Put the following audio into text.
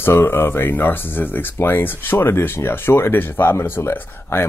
Episode of A Narcissist Explains, short edition, y'all. Short edition, 5 minutes or less. I am